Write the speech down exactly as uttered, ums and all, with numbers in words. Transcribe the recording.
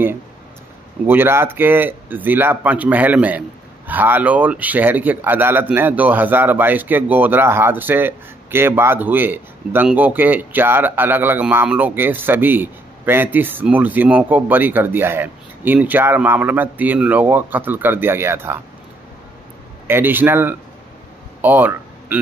गुजरात के ज़िला पंचमहल में हालोल शहर की एक अदालत ने दो हज़ार बाईस के गोधरा हादसे के बाद हुए दंगों के चार अलग अलग मामलों के सभी पैंतीस मुलजिमों को बरी कर दिया है। इन चार मामलों में तीन लोगों का कत्ल कर दिया गया था। एडिशनल और।